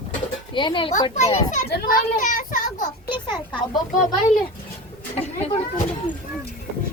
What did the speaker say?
ಏನ್ ಹೇಳ್ಕೊಟ್ಟೆ? ಅಬ್ಬಬ್ಬ, ಬಾಯ್ಲೆ.